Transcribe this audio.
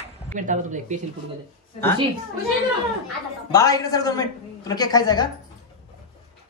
Minute थांबा, तुला एक स्पेशल फूड मध्ये. हा? बाळा, इकडे सर 2 मिनिट. तुला केक खायचा आहे का?